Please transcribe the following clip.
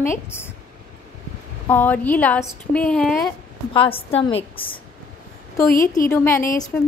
Mix और ये last में है पास्ता मिक्स। तो ये तीनों मैंने इसमें।